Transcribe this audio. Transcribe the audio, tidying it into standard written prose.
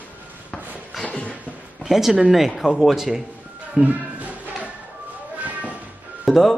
天气冷嘞，烤火去。豆豆。